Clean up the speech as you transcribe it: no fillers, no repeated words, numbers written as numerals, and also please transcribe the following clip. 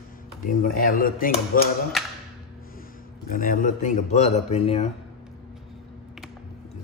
Then we're gonna add a little thing of butter. We're gonna add a little thing of butter up in there.